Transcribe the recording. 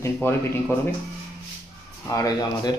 দিন পরে বিটিং করবে। আর এই যে আমাদের।